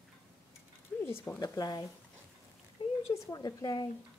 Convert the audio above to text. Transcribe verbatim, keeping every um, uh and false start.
You just want to play. You just want to play.